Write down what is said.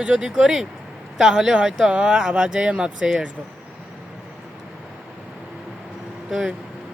যদি করি তাহলে হয়তো আবার যাইয়ে মাপ চাই আসবো। তো।